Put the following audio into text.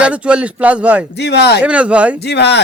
40 plus ভাই। জি ভাই। এ মিনাজ ভাই। জি ভাই।